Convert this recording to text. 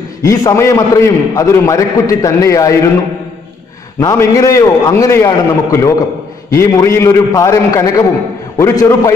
ഈ സമയമത്രയും അതൊരു മരക്കുറ്റി തന്നെയായിരുന്നു. നാം എങ്ങനെയോ അങ്ങനെയാണ് നമുക്ക് ലോകം. ഈ മുറിയിൽ ഒരു ഭാരം കനകവും ഒരു ചെറു